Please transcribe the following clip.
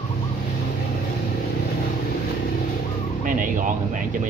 Mấy này gọn thì bạn cho.